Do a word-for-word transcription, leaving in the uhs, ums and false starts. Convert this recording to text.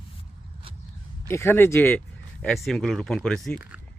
এখানে যে সিমগুলো রোপণ করেছি।